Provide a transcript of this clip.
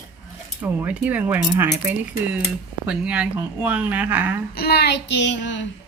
โอ้ยที่แหว่งแหว่งๆหายไปนี่คือผลงานของอ้วงนะคะ ไม่จริง